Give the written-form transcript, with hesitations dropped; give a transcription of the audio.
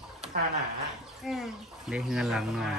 ค่าหนา ได้เฮือนหลังน้อย